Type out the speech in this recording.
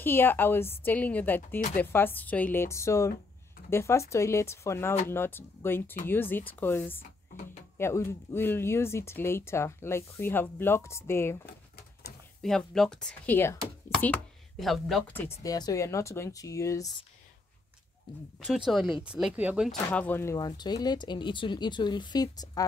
Here I was telling you that this is the first toilet. So the first toilet for now, we're not going to use it because yeah, we'll use it later. Like we have blocked here, you see, we have blocked it there, so we are not going to use two toilets. Like we are going to have only one toilet, and it will fit.